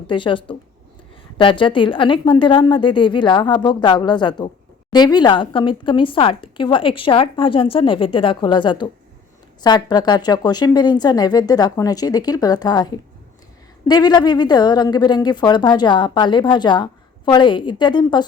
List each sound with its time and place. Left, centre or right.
0.1 s a woman's voice: left